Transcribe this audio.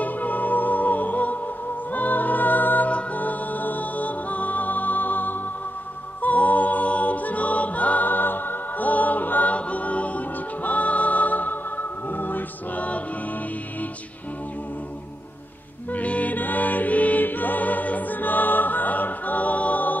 Zahrádku má, polotno má, polabuť má, můj Slavíčku. Minej bezna harfo.